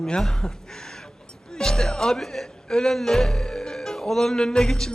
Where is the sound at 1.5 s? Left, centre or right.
Centre.